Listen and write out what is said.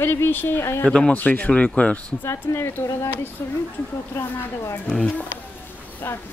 Öyle bir şey ayar Ya da masayı yapmışlar. Şuraya koyarsın. Zaten evet, oralarda hiç sorun yok çünkü oturanlar da vardı. Evet. Artık.